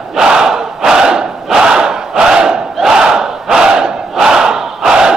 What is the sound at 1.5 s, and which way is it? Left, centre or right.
Battle cry, right.